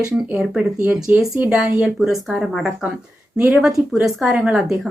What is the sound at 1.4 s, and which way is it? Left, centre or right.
Speech, centre.